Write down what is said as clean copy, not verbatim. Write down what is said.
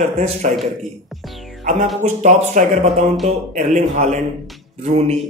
करते हैं स्ट्राइकर की। अब मैं आपको कुछ टॉप स्ट्राइकर बताऊं तो एर्लिंग हालैंड, रूनी,